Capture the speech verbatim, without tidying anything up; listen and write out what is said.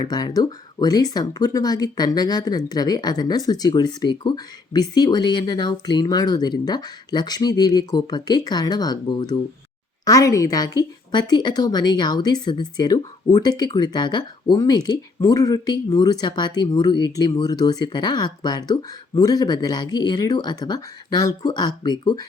ಮಾಡಬಾರ್ದು. ಒಲೆ ಸಂಪೂರ್ಣವಾಗಿ ತಣ್ಣಗಾದ ನಂತರವೇ ಅದನ್ನು ಶುಚಿಗೊಳಿಸಬೇಕು. ಬಿಸಿ ಒಲೆಯನ್ನು ನಾವು ಕ್ಲೀನ್ ಮಾಡೋದರಿಂದ ಲಕ್ಷ್ಮೀ ದೇವಿಯ ಕೋಪಕ್ಕೆ ಕಾರಣವಾಗಬಹುದು. ಆರನೆಯದಾಗಿ, ಪತಿ ಅಥವಾ ಮನೆ ಯಾವುದೇ ಸದಸ್ಯರು ಊಟಕ್ಕೆ ಕುಳಿತಾಗ ಒಮ್ಮೆಗೆ ಮೂರು ರೊಟ್ಟಿ, ಮೂರು ಚಪಾತಿ, ಮೂರು ಇಡ್ಲಿ, ಮೂರು ದೋಸೆ ಥರ ಹಾಕಬಾರ್ದು. ಮೂರರ ಬದಲಾಗಿ ಎರಡು ಅಥವಾ ನಾಲ್ಕು ಹಾಕಬೇಕು.